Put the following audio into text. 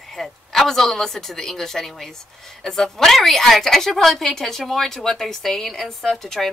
Head. I was only listening to the English anyways and stuff. When I react, I should probably pay attention more to what they're saying and stuff to try and